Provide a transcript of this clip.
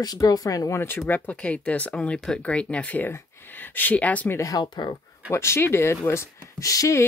Girlfriend wanted to replicate this, only put great nephew. She asked me to help her. What she did was she